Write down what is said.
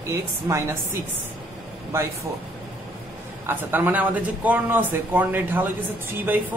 X minus 6 by 4। আচ্ছা, তার মানে আমাদের যে কর্ণ আছে, কর্ণের ঢাল হইতেছে 3 বাই 4।